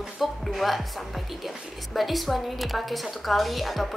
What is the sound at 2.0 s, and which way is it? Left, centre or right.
Speech, centre.